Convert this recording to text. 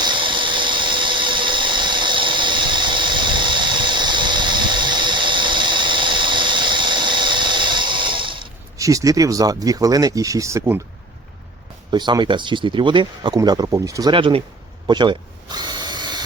6 літрів за 2 хвилини і 6 секунд. Той самий тест: 6 літрів води, акумулятор повністю заряджений. Почали.